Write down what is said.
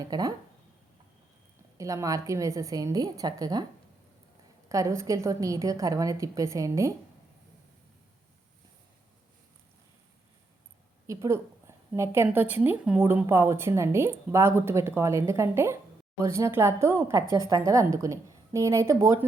ఇక్కడ ఇలా మార్కింగ్ వేసేసేయండి. చక్కగా కరువు స్కేల్ తోటి నీట్గా కరువు అనేది తిప్పేసేయండి. ఇప్పుడు నెక్ ఎంత వచ్చింది? 3.25 వచ్చిందండి. బాగా గుర్తుపెట్టుకోవాలి, ఎందుకంటే original cloth cut చేస్తాం కదా, అందుకుని. నేనైతే బోట్